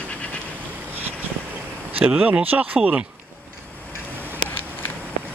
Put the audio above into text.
Ze hebben wel ontzag voor hem.